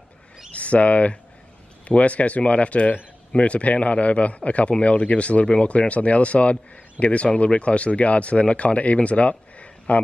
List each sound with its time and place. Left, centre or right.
0.6 s a man's voice: left